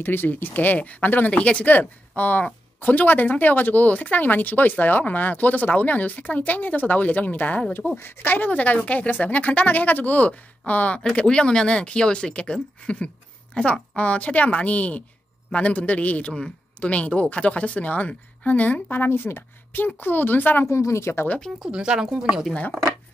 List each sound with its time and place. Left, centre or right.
0.0 s speech: left
1.7 s speech: left
7.9 s speech: left
11.0 s a man's voice: centre
13.6 s a man's voice: left
18.9 s speech: left
20.6 s speech: left
21.6 s speech: centre